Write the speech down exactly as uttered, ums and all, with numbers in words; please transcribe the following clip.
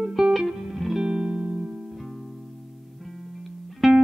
(no speech)